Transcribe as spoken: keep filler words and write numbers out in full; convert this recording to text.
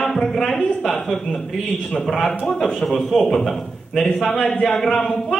Программиста, особенно прилично поработавшего с опытом, нарисовать диаграмму класса.